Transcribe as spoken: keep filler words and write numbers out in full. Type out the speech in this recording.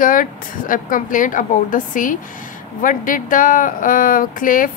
Goethe complaint about the sea. What did the uh, caliph